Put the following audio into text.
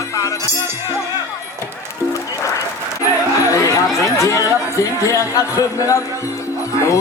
นี่ครับเสียงเชียร์ครับเสียงเชียร์กระทึมนะครับ ดู